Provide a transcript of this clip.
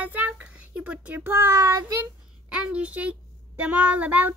Out. You put your paws in and you shake them all about.